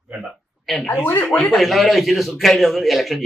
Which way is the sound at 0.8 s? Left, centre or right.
Left.